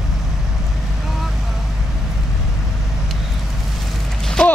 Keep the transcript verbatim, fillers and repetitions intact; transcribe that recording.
Oh.